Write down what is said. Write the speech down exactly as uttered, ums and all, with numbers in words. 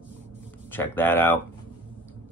Check that out.